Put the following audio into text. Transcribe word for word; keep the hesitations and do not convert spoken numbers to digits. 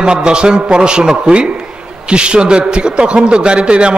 মাদ্রাসায় আমি পড়াশোনা করি কৃষ্ণদের থেকে, তখন তো গাড়িটা।